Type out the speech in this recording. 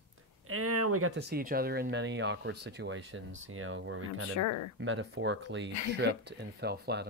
And we got to see each other in many awkward situations, you know, where we kind of metaphorically tripped and fell flat.